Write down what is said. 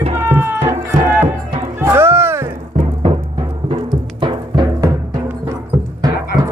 जय।